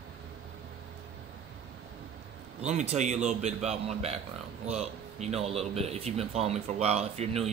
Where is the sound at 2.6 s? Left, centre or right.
Right.